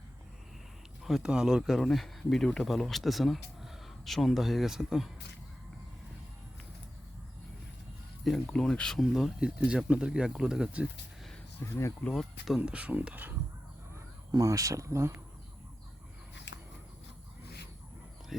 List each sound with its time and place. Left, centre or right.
1.0 s speech: centre
8.2 s speech: centre
9.0 s speech: centre
11.6 s speech: left
12.5 s speech: centre
14.3 s speech: right